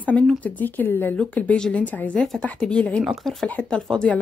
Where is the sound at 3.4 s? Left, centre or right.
Centre.